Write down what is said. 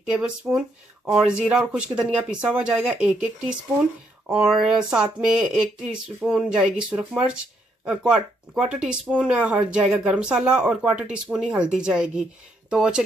Tablespoon और ज़ीरा और खुश्क धनिया पिसा हुआ जाएगा 1-1 टीस्पून और साथ में 1 टीस्पून जाएगी सुरख मिर्च, क्वार्टर टीस्पून जाएगा गरम मसाला और क्वार्टर टीस्पून ही हल्दी जाएगी। तो चलिए।